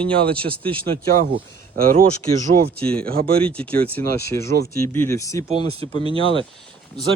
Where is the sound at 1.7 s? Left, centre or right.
Right.